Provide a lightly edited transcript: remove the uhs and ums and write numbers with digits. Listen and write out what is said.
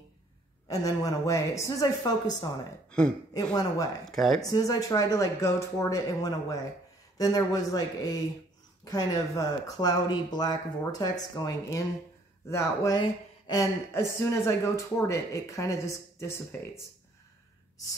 and then went away. As soon as I focused on it, it went away. Okay. As soon as I tried to like go toward it, it went away. Then there was like a kind of a cloudy black vortex going in that way. And as soon as I go toward it, it kind of just dissipates.